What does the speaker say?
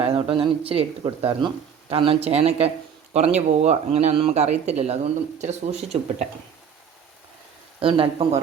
കേട്ടോ. ഞാൻ ഇച്ചിരി ഇട്ട് കൊടുത്തായിരുന്നു. കാരണം ചേനൊക്കെ കുറഞ്ഞു പോവുക അങ്ങനെയാണെന്ന് നമുക്കറിയത്തില്ലല്ലോ. അതുകൊണ്ട് ഇച്ചിരി സൂക്ഷിച്ച് ഉപ്പിട്ടെ. അതുകൊണ്ട് അല്പം കുറവ്.